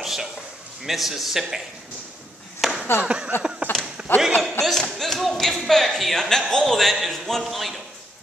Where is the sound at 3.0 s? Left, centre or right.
Right.